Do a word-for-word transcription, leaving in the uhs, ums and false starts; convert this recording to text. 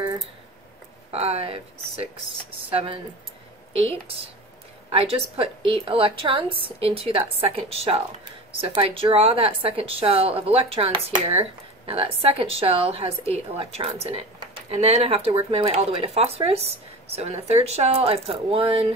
Five, six, seven, eight. I just put eight electrons into that second shell. So if I draw that second shell of electrons here, now that second shell has eight electrons in it. And then I have to work my way all the way to phosphorus. So in the third shell, I put one,